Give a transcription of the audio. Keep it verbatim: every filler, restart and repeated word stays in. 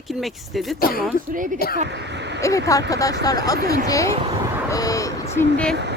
Çekilmek istedi. Tamam. Şuraya bir de Evet arkadaşlar, az önce e, içinde.